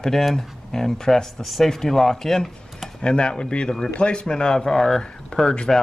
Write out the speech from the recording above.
It in and press the safety lock in, and that would be the replacement of our purge valve.